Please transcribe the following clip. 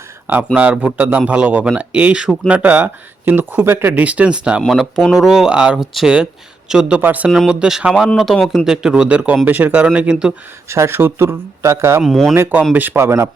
আপনার ভুট্টার দাম ভালো পাবেন। এই শুকনাটা কিন্তু খুব একটা ডিস্টেন্স না, মানে 15 আর হচ্ছে 14%-এর মধ্যে সামান্যতম কিন্তু একটু রোদের কম বেশির কারণে কিন্তু 60-70 টাকা মনে কম বেশ পাবেন।